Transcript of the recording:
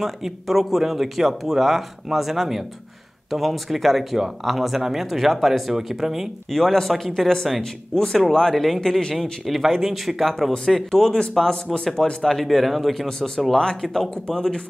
E procurando aqui, ó, por armazenamento. Então vamos clicar aqui, ó, armazenamento já apareceu aqui para mim. E olha só que interessante, o celular ele é inteligente, ele vai identificar para você todo o espaço que você pode estar liberando aqui no seu celular que está ocupando de